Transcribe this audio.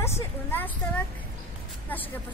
У нас так нашага.